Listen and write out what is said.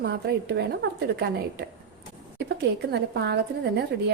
മാത്രം ഇട്ട് വേണം വറുത്തെടുക്കാനായിട്ട്. ഇപ്പോൾ കേക്ക് നല്ല പാകത്തിന് തന്നെ റെഡി.